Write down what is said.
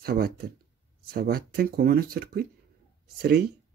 ሰባትን common ወሰድኩኝ። Three.